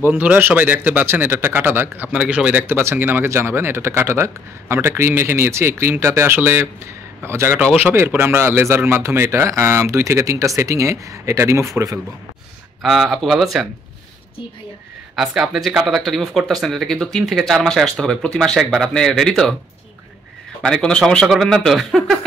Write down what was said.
বন্ধুরা সবাই দেখতে পাচ্ছেন এটা একটা কাটা দাগ। আপনারা কি সবাই দেখতে পাচ্ছেন কিনা আমাকে জানাবেন। এটা একটা কাটা দাগ। আমরা একটা ক্রিম মেখে নিয়েছি। এই ক্রিমটাতে আসলে জায়গাটা অবশ হবে। এরপরে আমরা লেজারের মাধ্যমে এটা 2 থেকে 3টা সেটিংয়ে এটা রিমুভ করে ফেলবো। আপু ভালো আছেন? জি ভাইয়া। আজকে আপনি যে কাটা দাগটা রিমুভ করতেছেন এটা কিন্তু 3 থেকে 4 মাসে আসতে হবে, প্রতি মাসে একবার। আপনি রেডি তো? মানে কোনো সমস্যা করবেন না তো?